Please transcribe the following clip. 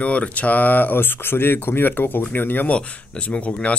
Sorry, komi batgipa 20-ni on·enga mo. Na·simang 20-ni.